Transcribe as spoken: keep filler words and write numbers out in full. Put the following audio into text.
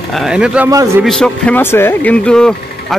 এনেতো আমাৰ J B চক ফেমাছে, কিন্তু।